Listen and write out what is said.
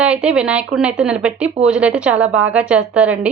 అయితే వినాయకుడిని అయితే నిలబెట్టి పూజలు అయితే చాలా బాగా చేస్తారండి.